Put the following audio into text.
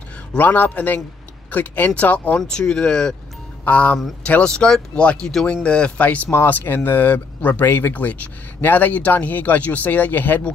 Run up and then click enter onto the telescope like you're doing the face mask and the rebreather glitch. Now that you're done here, guys, you'll see that your head will